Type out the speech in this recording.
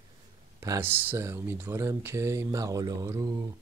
پس امیدوارم که این مقاله ها رو.